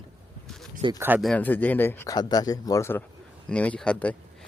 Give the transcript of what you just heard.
সেই খাদ্য, যেখানে খাদ্য আছে বড় সড়ো, নেমেছি খাদ্যায়।